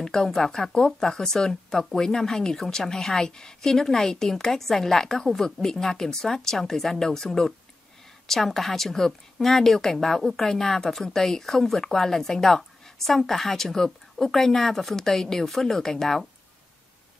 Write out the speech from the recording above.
Công vào Kharkov và Kherson vào cuối năm 2022, khi nước này tìm cách giành lại các khu vực bị Nga kiểm soát trong thời gian đầu xung đột. Trong cả hai trường hợp, Nga đều cảnh báo Ukraine và phương Tây không vượt qua làn ranh đỏ. Song cả hai trường hợp, Ukraine và phương Tây đều phớt lờ cảnh báo.